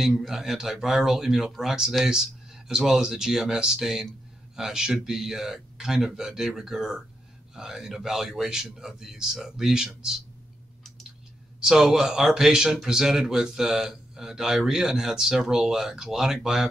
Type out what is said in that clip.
Antiviral immunoperoxidase, as well as the GMS stain, should be kind of de rigueur in evaluation of these lesions. So our patient presented with diarrhea and had several colonic biopsies.